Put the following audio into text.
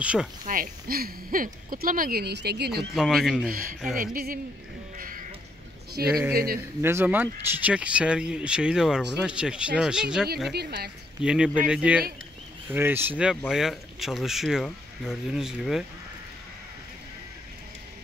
Su. Hayır. Kutlama günü işte günü. Kutlama günleri. Evet, bizim şehrin günü. Ne zaman çiçek sergi şeyi de var burada. Çiçekçiler açılacak. 21 Mart. Yeni belediye reisi de baya çalışıyor. Gördüğünüz gibi.